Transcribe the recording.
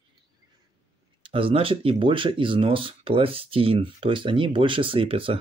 А значит и больше износ пластин, то есть они больше сыпятся.